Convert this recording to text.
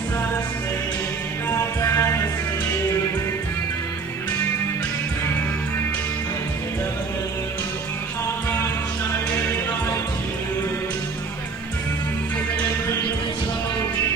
Saddest thing I've ever seen. And you never knew how much I really liked you. 'Cause I never even told you.